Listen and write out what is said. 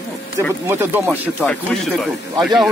Це можете вдома считати. Як ви считаєте. А я.